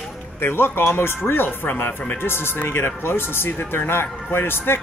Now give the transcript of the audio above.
They look almost real from a distance. Then you get up close and see that they're not quite as thick.